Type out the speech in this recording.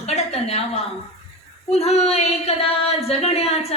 पकडत न्यावा. पुन्हा एकदा जगण्याचा.